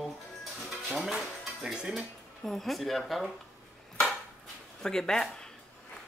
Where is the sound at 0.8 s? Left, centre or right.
Centre.